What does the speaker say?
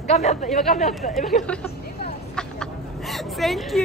画面アップ、今画面アップ、今画面アップ。 Thank you.